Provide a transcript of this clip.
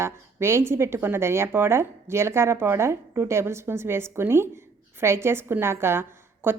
వేయించి పెట్టుకున్న ధనియా పౌడర్, జీలకర్ర పౌడర్ 2 టేబుల్ స్పూన్స్ వేసుకుని ఫ్రై చేసుకున్నాక.